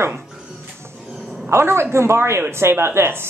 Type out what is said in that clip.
I wonder what Goombario would say about this.